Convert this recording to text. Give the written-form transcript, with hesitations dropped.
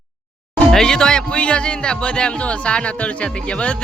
હજી તો અહીંયા પૂઈ ગયા છે ને ત્યાં બધા એમ જો સાના તરસ્યા થઈ ગયા બધા.